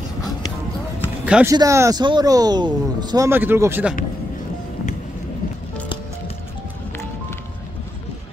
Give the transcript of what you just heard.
갑시다. 서호로. 소 한 바퀴 돌고 옵시다.